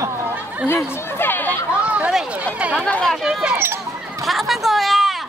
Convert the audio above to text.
他们过呀。